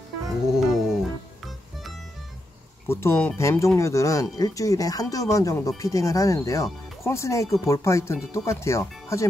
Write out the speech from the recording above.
오. 보통 뱀 종류들은 일주일에 한두 번 정도 피딩을 하는데요. 콘스네이크 볼파이톤도 똑같아요.